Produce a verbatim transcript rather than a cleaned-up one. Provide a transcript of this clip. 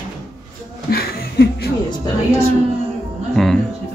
Two years, but this one. 음.